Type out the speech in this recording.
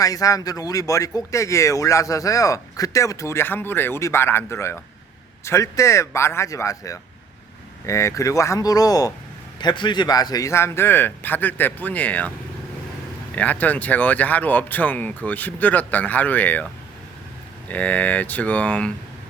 이 사람들은 우리 머리 꼭대기에 올라서서요. 그때부터 우리 함부로 해요. 우리 말 안 들어요. 절대 말하지 마세요. 예, 그리고 함부로 베풀지 마세요. 이 사람들 받을 때 뿐이에요. 예, 하여튼 제가 어제 하루 엄청 힘들었던 하루예요. 예, 지금.